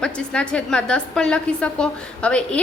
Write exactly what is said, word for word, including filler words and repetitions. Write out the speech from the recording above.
પચીસના છેદમાં દસ પણ લખી શકો. હવે.